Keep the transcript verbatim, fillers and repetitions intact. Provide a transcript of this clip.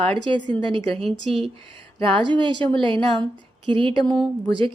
పాడు చేసిందని గ్రహించి రాజువేషములైన కిరీటము, భుజ.